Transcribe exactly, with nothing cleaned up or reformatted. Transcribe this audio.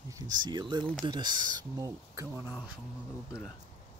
You can see a little bit of smoke coming off them, a little bit of.